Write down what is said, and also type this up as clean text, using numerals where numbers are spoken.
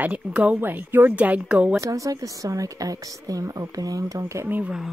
Go away. You're dead. Go away. Sounds like the Sonic X theme opening. Don't get me wrong.